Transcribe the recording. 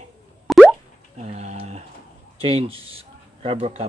Change rubber cap.